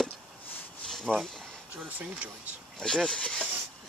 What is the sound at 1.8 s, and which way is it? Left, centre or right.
Speech, right.